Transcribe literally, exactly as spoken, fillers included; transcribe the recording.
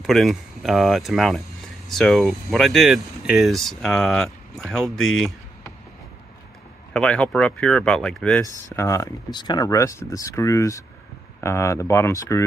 Put in uh, to mount it. So what I did is uh, I held the headlight helper up here about like this. Uh, just kind of rested the screws, uh, the bottom screws.